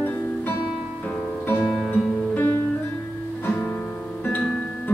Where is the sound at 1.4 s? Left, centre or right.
Left.